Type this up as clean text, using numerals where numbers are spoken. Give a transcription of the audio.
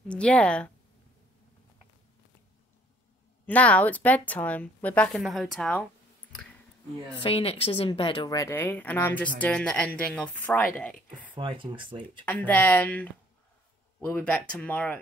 Yeah. Now it's bedtime. We're back in the hotel. Yeah. Phoenix is in bed already, and I'm just doing the ending of Friday. Fighting sleep. And then we'll be back tomorrow.